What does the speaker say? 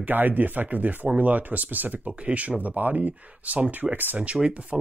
Guide the effect of the formula to a specific location of the body, some to accentuate the